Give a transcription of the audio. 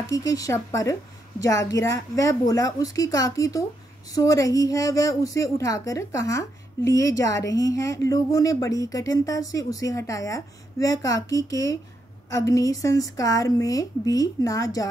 काकी के शव पर जा गिरा। वह बोला, उसकी काकी तो सो रही है, वह उसे उठाकर कहाँ लिए जा रहे हैं। लोगों ने बड़ी कठिनता से उसे हटाया। वह काकी के अग्नि संस्कार में भी ना जा।